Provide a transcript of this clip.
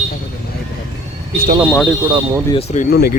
ಆಗೋದಿಲ್ಲ ಇದರಲ್ಲಿ. ಇಷ್ಟೆಲ್ಲ ಮಾಡಿ ಕೂಡ ಮೋದಿ ಹೆಸರು ಇನ್ನೂ ನೆಗೆಟಿವ್.